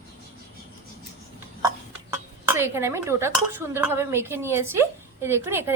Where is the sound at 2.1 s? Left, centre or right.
Centre.